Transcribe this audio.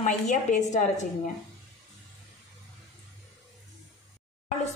மையாக பேஸ்ட்டாக அரைச்சிக்கங்க. 4.